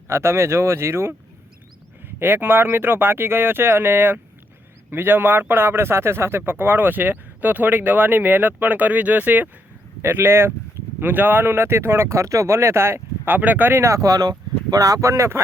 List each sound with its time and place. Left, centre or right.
0.1 s speech: right
13.8 s speech: right